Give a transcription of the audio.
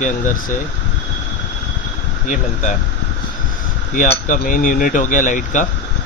के अंदर से ये मिलता है। ये आपका मेन यूनिट हो गया लाइट का।